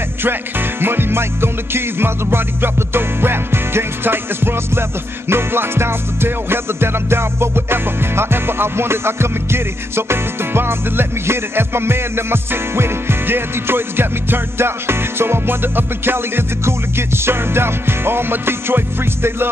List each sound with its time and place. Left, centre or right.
0.2 s music: right